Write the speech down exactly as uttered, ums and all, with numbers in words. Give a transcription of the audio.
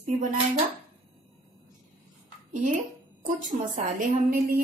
बनाएगा। ये कुछ मसाले हमने लिए।